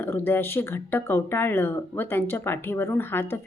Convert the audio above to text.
हृदयाशी घट्ट कवटाळलं व त्यांच्या पाठीवरून हात.